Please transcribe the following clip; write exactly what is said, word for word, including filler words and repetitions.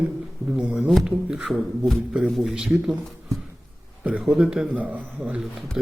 В будь-яку минуту, якщо будуть перебої світлом, переходити на альтернативні.